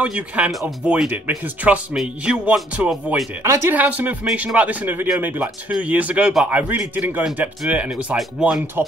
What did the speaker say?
You can avoid it, because trust me, you want to avoid it. And I did have some information about this in a video maybe like 2 years ago, but I really didn't go in depth with it, and it was like one topic.